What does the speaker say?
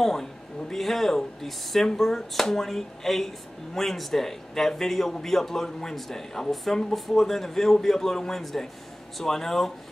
Will be held December 28th, Wednesday. That video will be uploaded Wednesday. I will film it before then. The video will be uploaded Wednesday. So I know.